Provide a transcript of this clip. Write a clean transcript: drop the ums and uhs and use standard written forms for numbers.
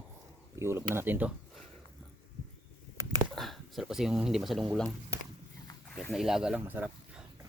Iulop na natin to. Sarap kasi yung hindi masyadong gulang. Kahit na ilaga lang, masarap.